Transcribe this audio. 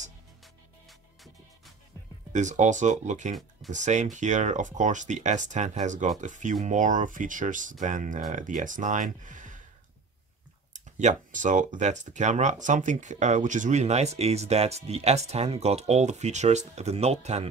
Is also looking the same here. Of course, the S10 has got a few more features than the S9. Yeah, so that's the camera. Something which is really nice is that the S10 got all the features the Note 10